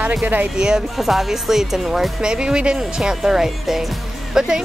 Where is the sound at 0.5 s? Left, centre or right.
Centre.